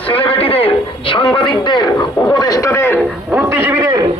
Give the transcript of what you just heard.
সেলিব্রিটিদের, সাংবাদিকদের, উপদেষ্টাদের, বুদ্ধিজীবীদের।